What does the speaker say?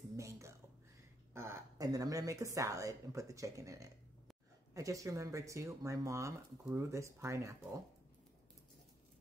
Mango. And then I'm gonna make a salad and put the chicken in it. I just remembered too, my mom grew this pineapple.